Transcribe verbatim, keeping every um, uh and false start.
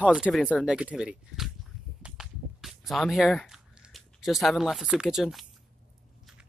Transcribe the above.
Positivity instead of negativity. So I'm here, just having left the soup kitchen.